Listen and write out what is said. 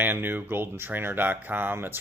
Brand new goldentrainer.com. It's